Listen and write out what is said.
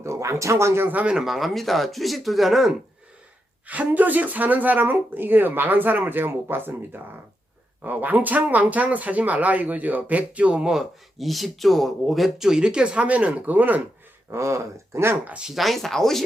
왕창 왕창 사면은 망합니다. 주식 투자는 한 주씩 사는 사람은 이게 망한 사람을 제가 못 봤습니다. 왕창 왕창 사지 말라 이거죠. 100주 뭐 20주 500주 이렇게 사면은 그거는 그냥 시장에서 아웃이.